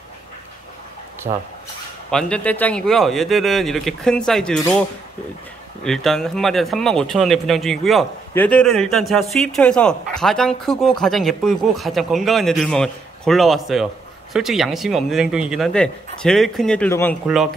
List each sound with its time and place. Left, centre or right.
1.3 s speech: centre
2.0 s speech: centre
5.9 s speech: centre